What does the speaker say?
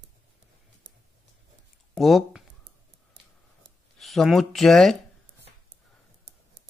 उप समुच्चय